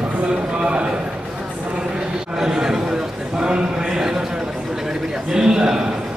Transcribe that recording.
ಎಲ್ಲ.